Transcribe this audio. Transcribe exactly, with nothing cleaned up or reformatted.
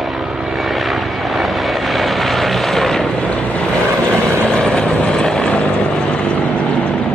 (no speech)